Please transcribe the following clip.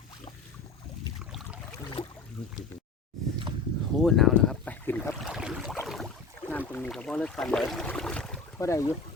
โอ้หนาวแล้วครับ ไปขึ้นครับ น้ำตรงนี้ก็บ่เลิกปันเลย ก็ได้อยู่